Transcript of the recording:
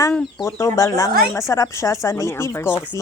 Ang puto balanghoy, masarap siya sa native coffee.